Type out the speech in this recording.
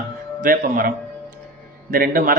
வேப்ப மரம். இந்த ரெண்டு மரத்தை.